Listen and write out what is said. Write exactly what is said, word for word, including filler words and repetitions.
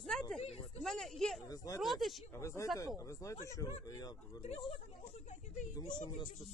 Знаєте, в мене є Ви знаєте, родич а ви знаєте, за а ви знаєте, що я повернувся? Тому що мене.